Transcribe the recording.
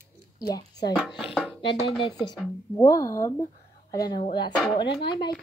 Yeah, so, and then there's this worm. I don't know what that's for. And then I made